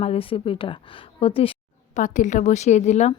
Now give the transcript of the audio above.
রেসিপিটা। অতি পাতিলটা বসিয়ে দিলাম।